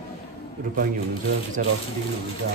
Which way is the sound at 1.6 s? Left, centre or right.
Right.